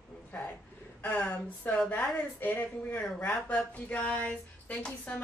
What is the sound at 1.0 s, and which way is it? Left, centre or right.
Speech, centre.